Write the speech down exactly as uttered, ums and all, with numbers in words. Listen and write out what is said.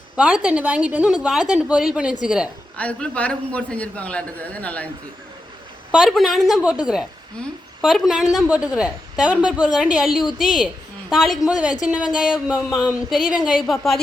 வாழைத்தண்டு வாங்கிட்டு வந்து உனக்கு வாழைத்தண்டு பொரியல் பண்ணி வச்சுக்கிறேன். அதுக்குள்ளே பருப்பும் போட்டு செஞ்சுருப்பாங்களான்றது, அது நல்லா இருந்துச்சு. பருப்பு நானும் தான் போட்டுக்கிறேன். ம். பருப்பு நானும் தான் போட்டுக்கிறேன். துவரம் பருப்பு ஒரு கரண்டி அள்ளி ஊற்றி தாளிக்கும் போது வெ- சின்ன வெங்காயம், ம- ம- பெரிய வெங்காயம் பா- பாதி.